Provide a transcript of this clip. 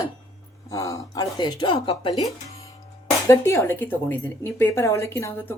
ಅಳತೆಯಷ್ಟು ಆ ಕಪ್ಪಲ್ಲಿ ಗಟ್ಟಿ ಅವಲಕ್ಕಿ ತೊಗೊಂಡಿದ್ದೀನಿ. ನೀವು ಪೇಪರ್ ಅವಲಕ್ಕಿನಾದರೂ.